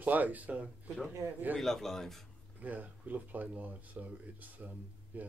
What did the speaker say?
Play, so Sure. Yeah, we love live. Yeah, we love playing live, so it's yeah.